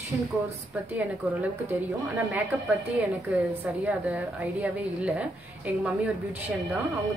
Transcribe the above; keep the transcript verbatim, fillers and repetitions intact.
Course பற்றி எனக்கு ஓரளவுக்கு தெரியும். ஆனால் மேக்கப் பற்றி எனக்கு சரியாக அதை ஐடியாவே இல்லை. எங்கள் மம்மி ஒரு பியூட்டிஷியன் தான். அவங்க.